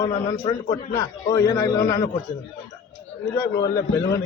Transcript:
ನನ್ನ ಫ್ರೆಂಡ್ ಕೊಟ್ಟನ, ಓ ಏನಾಗಲ್ಲ, ನಾನು ಕೊಡ್ತೀನಿ ಅಂತ ಬಂದ. ನಿಜವಾಗ್ಲೂ ಒಳ್ಳೆ ಬೆಳವಣಿಗೆ.